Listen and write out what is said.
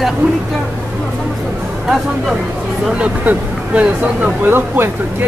La única... Ah, son dos locos. Bueno, son dos, pues dos puestos. Aquí.